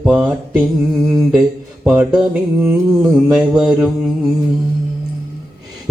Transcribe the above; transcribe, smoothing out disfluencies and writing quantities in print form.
പാട്ടിന്റെ പടമിന്ന് നെവരും.